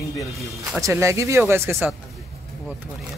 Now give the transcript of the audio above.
दे रखी है। अच्छा, लेगी भी होगा इसके साथ, बहुत बढ़िया।